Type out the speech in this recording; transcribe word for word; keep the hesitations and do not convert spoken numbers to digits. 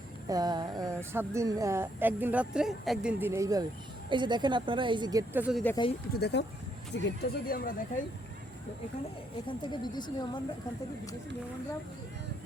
আহ, আহ, সাত দিন, আহ, একদিন রাত্রে একদিন দিন, এইভাবে। এই যে দেখেন আপনারা, এই যে গেটটা যদি দেখাই, একটু দেখাও, যে গেটটা যদি আমরা দেখাই, তো এখানে এখান থেকে বিদেশি মেহমানরা এখান থেকে বিদেশি মেহমানরা।